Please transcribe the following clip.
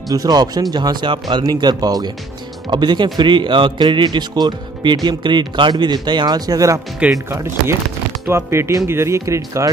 दूसरा ऑप्शन जहाँ से आप अर्निंग कर पाओगे। अभी देखें free credit score, Paytm credit card भी देता है। यहाँ से अगर आपको क्रेडिट कार्ड चाहिए तो आप पेटीएम के जरिए क्रेडिट कार्ड।